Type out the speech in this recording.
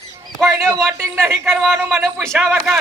કોઈને વોટિંગ નહીં કરવાનું મને પૂછ્યા વગર.